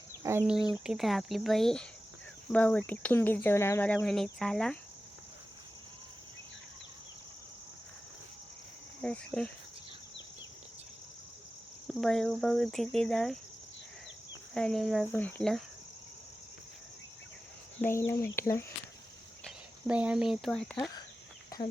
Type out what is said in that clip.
आणि तिथं आपली बाई भाऊ होती खिंडीत जाऊन आम्हाला म्हणे चाला. असे बाई उभा होती तिथं. आणि मग म्हटलं बाईला, म्हटलं बाई आम्ही येतो आता.